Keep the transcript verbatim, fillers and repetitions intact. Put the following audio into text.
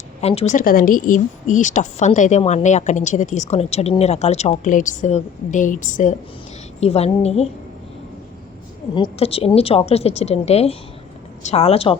And చూసారు కదండి, ఈ ఈ స్టఫ్ అంతా అయితే మా అన్నయ్య అక్కడి నుంచి అయితే తీసుకొని వచ్చాడు. ఇన్ని రకాల చాక్లెట్స్, డేట్స్, ఇవన్నీ. ఎంత ఎన్ని చాక్లెట్స్ తెచ్చాడంటే చాలా చాక్లెట్స్.